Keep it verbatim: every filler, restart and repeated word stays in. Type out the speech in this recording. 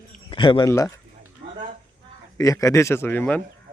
काय म्हणला? एका देशाचं विमान.